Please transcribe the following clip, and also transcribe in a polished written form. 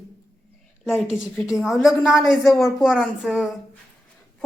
लाईटीची fitting. अहो, लग्न आलंय जवळ पोरांचं.